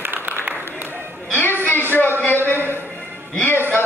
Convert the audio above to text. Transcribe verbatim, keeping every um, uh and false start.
Есть ли еще ответы? Есть.